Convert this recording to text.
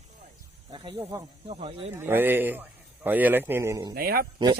ใครยกของยกของเอ็ม เอเอหอยเอเลยนี่นี่นี่ ไหนครับ นี่